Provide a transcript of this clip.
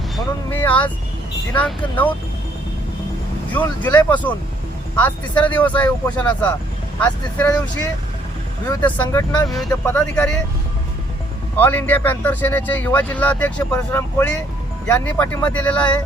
म्हणून मी आज दिनांक 9 जुलैपासून आज तिसरा दिवस आहे उपोषणाचा. आज तिसऱ्या दिवशी विविध संघटना, विविध पदाधिकारी, all India panther सेनेचे युवा जिल्हा अध्यक्ष परशुराम कोळी यांनी पाठिंबा दिलेला आहे.